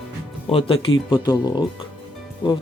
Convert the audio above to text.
Отакий потолок.